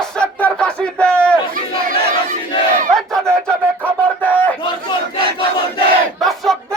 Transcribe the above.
দর্শকদের ফাঁসি দে, যাবে যাবে খবর দে, দর্শকদের।